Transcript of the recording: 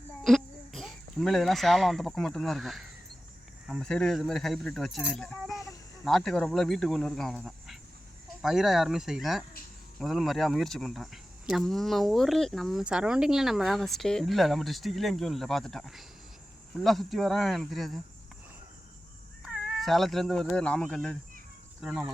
உண்மையில் இதெல்லாம் சேலம் அந்த பக்கம் மட்டும்தான் இருக்கும். நம்ம சைடு இது மாதிரி ஹைப்ரிட் வச்சதே இல்லை. நாட்டுக்கு வரப்போல வீட்டுக்கு ஒன்று இருக்கும், அவ்வளோதான். பயிராக யாருமே செய்யலை. முதல் முறையாக முயற்சி பண்ணுறேன். நம்ம ஊரில், நம்ம சரௌண்டிங்கில் நம்ம தான் ஃபஸ்ட்டு. இல்லை, நம்ம டிஸ்ட்ரிக்ட்லேயே எங்கேயும் இல்லை. பார்த்துட்டேன், ஃபுல்லாக சுற்றி வரேன், எனக்கு தெரியாது. சேலத்துலேருந்து வருது, நாமக்கல், திருவண்ணாமலை.